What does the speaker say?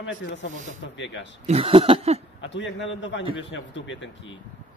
Metry za sobą to w to wbiegasz. A tu jak na lądowaniu będziesz miał w dupie ten kij.